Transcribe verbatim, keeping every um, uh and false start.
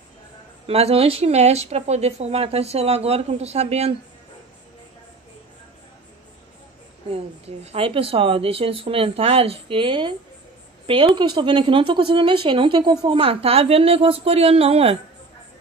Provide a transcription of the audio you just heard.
Mas onde que mexe pra poder formatar esse celular agora que eu não tô sabendo? Meu Deus. Aí, pessoal, ó, deixa nos comentários, porque pelo que eu estou vendo aqui, não tô conseguindo mexer. Não tem como formatar vendo negócio coreano, não, é.